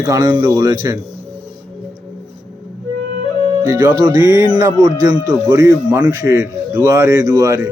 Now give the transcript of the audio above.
বিবেকানন্দ বলেছেন যে যতদিন না পর্যন্ত গরিব মানুষের দুয়ারে দুয়ারে।